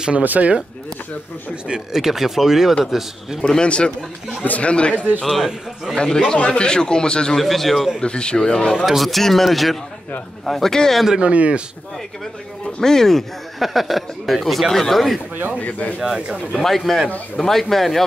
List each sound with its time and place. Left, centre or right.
0.2 s speech: right
1.7 s speech: centre
3.3 s speech: centre
3.6 s a man's voice: left
4.9 s a man's voice: right
5.3 s speech: centre
6.3 s a man's voice: left
7.3 s speech: centre
8.0 s a man's voice: left
8.8 s speech: centre
11.1 s speech: right
12.8 s speech: centre
13.6 s speech: centre
16.3 s speech: centre